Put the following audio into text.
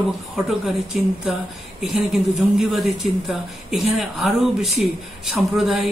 হঠকারী চিন্তা, এখানে কিন্তু জঙ্গিবাদী চিন্তা, এখানে আরো বেশি সাম্প্রদায়িক।